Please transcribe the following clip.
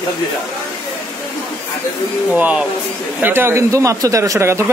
Wow, এটাও কিন্তু মাত্র 1300 টাকা। তো।